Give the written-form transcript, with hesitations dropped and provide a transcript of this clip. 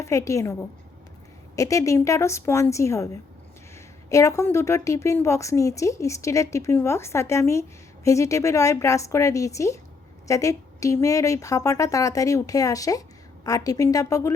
ফেটিয়ে নেবো, এতে ডিমটা আরও স্পঞ্জি হবে। এরকম দুটো টিফিন বক্স নিয়েছি, স্টিলের টিফিন বক্স। তাতে আমি vegetable oil brush করে দিয়েছি যাতে ডিমের ওই ভাপাটা তাড়াতাড়ি উঠে আসে আর টিফিন ডাব্বাগুলো।